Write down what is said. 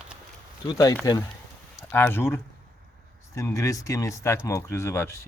Tutaj ten ażur z tym gryzkiem jest tak mokry, zobaczcie.